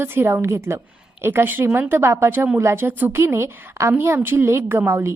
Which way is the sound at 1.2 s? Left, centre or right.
Right.